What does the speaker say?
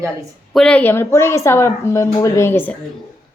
পড়ে গিয়ে, মানে পড়ে গেছে, আবার মোবাইল ভেঙে গেছে।